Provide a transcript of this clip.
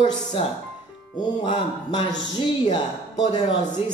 Força, uma magia poderosíssima.